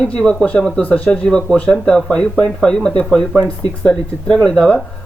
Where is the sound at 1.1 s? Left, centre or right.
Centre.